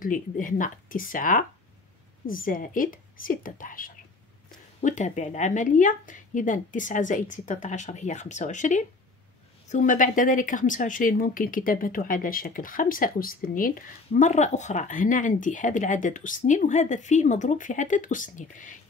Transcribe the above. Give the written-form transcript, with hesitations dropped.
لي هنا 9 زائد 16، وتابع العملية. إذا 9 زائد 16 هي 25، ثم بعد ذلك 25 ممكن كتابته على شكل 5 أس 2. مرة أخرى هنا عندي هذا العدد أس 2 وهذا في مضروب في عدد أس 2.